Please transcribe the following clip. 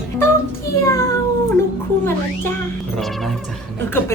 โตเกียวลูกคู่มาแล้วจ้า ร้อนมากจ้ะข้างใน เกือบ